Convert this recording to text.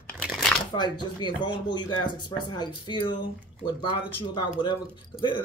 I feel like just being vulnerable, you guys expressing how you feel, what bothered you about whatever.